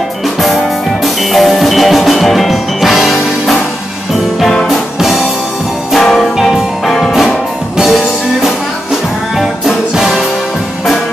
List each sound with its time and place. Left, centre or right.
1.3 s music: centre
4.6 s music: centre
5.9 s music: centre
7.7 s music: centre
9.4 s music: centre